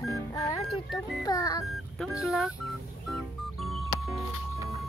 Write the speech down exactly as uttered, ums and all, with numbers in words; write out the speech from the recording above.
Ah, ditumplak. Tumplak.